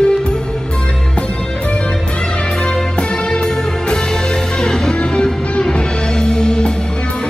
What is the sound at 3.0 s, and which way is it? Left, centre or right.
Music, left.